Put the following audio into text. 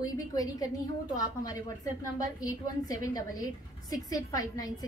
कोई भी क्वेरी करनी हो तो आप हमारे व्हाट्सएप नंबर 8178868596।